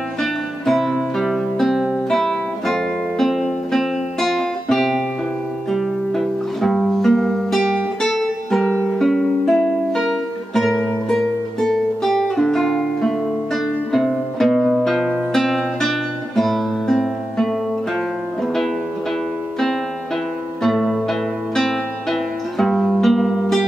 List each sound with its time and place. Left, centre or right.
0.2 s music: centre
4.2 s guitar: centre
5.7 s music: centre
20.6 s music: centre